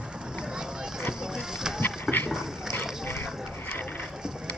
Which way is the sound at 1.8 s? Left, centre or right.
Left.